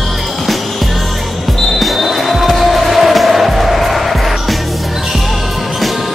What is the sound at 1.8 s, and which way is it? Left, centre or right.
Music, centre.